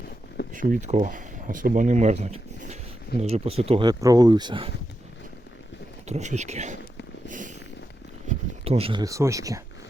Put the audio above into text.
Швидко, особо не мерзнуть. Даже після того, як провалився. Трошечки. Тоже лісочки.